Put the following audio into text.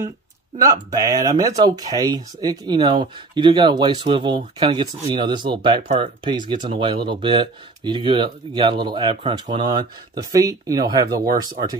Not bad. I mean, it's okay. You know, you do got a waist swivel. Kind of gets, you know, this little back part piece gets in the way a little bit. You do got a little ab crunch going on. The feet, you know, have the worst articulation.